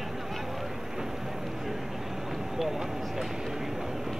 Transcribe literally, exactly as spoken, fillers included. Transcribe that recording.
Well, a lot of this stuff is.